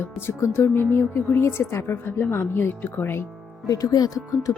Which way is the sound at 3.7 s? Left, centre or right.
Left.